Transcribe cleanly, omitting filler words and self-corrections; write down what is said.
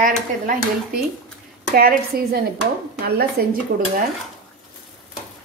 Carrot இதெல்லாம் healthy. Carrot season இப்போது நல்லா செஞ்சு கொடுங்க.